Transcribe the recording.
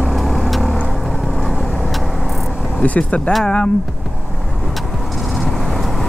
This is the dam.